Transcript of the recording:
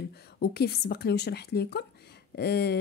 وكيف سبق لي وشرحت لكم.